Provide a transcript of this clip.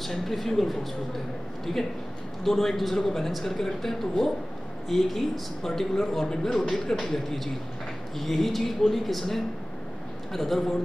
Centrifugal force बोलते हैं, ठीक है। दोनों एक दूसरे को बैलेंस करके रखते हैं तो वो एक ही पर्टिकुलर ऑर्बिट में रोटेट करती रहती है चीज़। यही चीज़ बोली किसने, रदरफोर्ड।